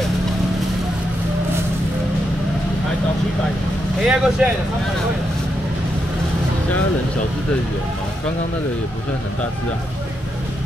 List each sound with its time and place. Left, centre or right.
4.0 s speech: centre